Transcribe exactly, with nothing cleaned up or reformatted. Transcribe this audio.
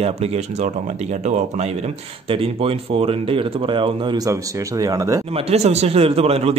Applications ഓട്ടോമാറ്റിക്കായിട്ട് open ആയി വരും. തേർട്ടീൻ പോയിന്റ് ഫോറിന്റെ എടുത്തു പറയാവുന്ന ഒരു സവിശേഷതയാണത്. പിന്നെ മറ്റൊരു സവിശേഷത എടുത്ത് പറഞ്ഞിട്ടുള്ളത്.